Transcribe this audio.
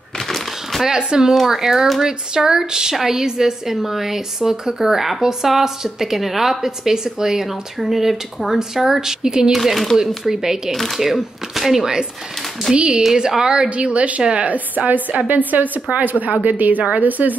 I got some more arrowroot starch. I use this in my slow cooker applesauce to thicken it up. It's basically an alternative to cornstarch. You can use it in gluten-free baking too. Anyways, these are delicious. I've been so surprised with how good these are. This is